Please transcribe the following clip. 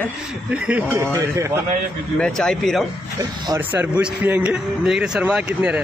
और मैं चाय पी रहा हूँ और सर बूस्ट पियेंगे। देख रहे शर्मा कितने रहे।